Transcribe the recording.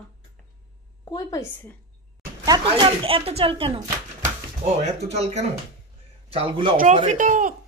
কই পাইছে এত চাল? এত চাল কেন? ও, এত চাল কেন? চালগুলো ট্রফি তো।